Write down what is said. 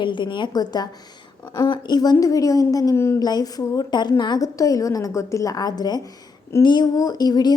ಹೇಳ್ತೀನಿ. ಯಾಕೆ ಗೊತ್ತಾ? ಈ ಒಂದು ವಿಡಿಯೋಯಿಂದ ನಿಮ್ಮ ಲೈಫು ಟರ್ನ್ ಆಗುತ್ತೋ ಇಲ್ವೋ ನನಗೆ ಗೊತ್ತಿಲ್ಲ, ಆದರೆ ನೀವು ಈ ವಿಡಿಯೋ.